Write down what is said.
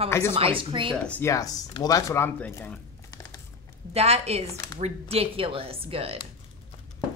I just some ice cream. This. Yes. Well, that's what I'm thinking. That is ridiculous good.